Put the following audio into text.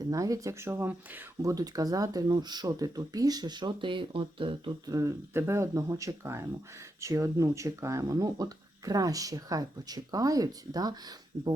Навіть якщо вам будуть казати, ну що ти тупіше, що ти от тут тебе одного чекаємо, чи одну чекаємо. Ну, от краще хай почекають, да, бо